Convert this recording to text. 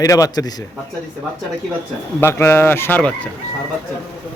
এটা বাচ্চা দিছে। বাচ্চা দিছে। বাচ্চাটা কি বাচ্চা? বাকরা সার বাচ্চা। ষাঁড় বাচ্চা।